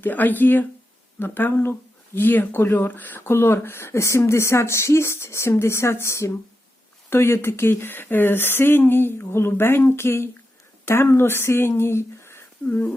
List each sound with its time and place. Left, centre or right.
0.0 s speech: left
12.6 s speech: left